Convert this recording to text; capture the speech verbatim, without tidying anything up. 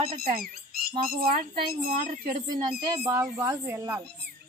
Water tank మాకు water tank motor చెడిపోయిందంటే బావి బావికి వెళ్ళాలి.